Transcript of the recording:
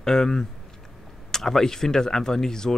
Aber ich finde das einfach nicht so